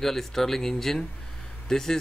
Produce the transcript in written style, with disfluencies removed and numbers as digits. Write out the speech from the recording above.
Stirling engine. This is